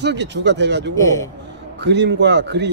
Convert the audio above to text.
석이 주가 돼가지고 예. 그림과 글이.